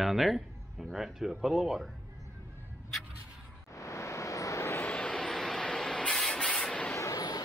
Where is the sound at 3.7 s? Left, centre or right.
Left.